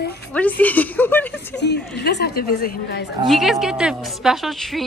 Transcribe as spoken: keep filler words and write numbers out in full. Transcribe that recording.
What is he? What is he? You guys have to visit him, guys. You guys get the special treatment.